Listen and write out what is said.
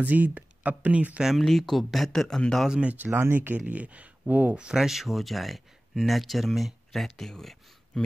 मज़ीद अपनी फैमिली को बेहतर अंदाज में चलाने के लिए वो फ्रेश हो जाए नेचर में रहते हुए।